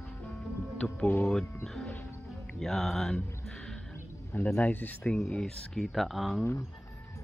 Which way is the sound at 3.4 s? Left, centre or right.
Centre.